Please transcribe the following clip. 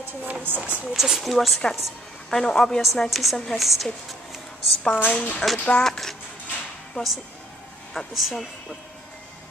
1996 VHS the Cats. I know RBS 97 has tape spine on the back. Wasn't at the sun.